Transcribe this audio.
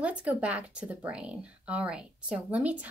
Let's go back to the brain. All right, so let me tell